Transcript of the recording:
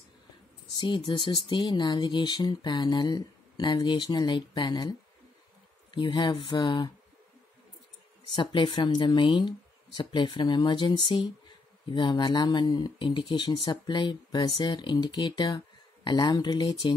See, this is the navigation panel, navigational light panel. You have supply from the main, supply from emergency. You have alarm and indication supply, buzzer, indicator, alarm relay, change.